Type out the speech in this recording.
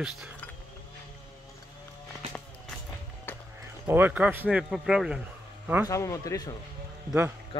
Ovo je kasnije popravljeno. A? Samo montarisano. Da.